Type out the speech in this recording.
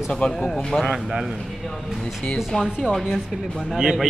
So called cucumber. हाँ, दाल में। This is कौन सी ऑडियंस के लिए बना रहा है? ये भाई।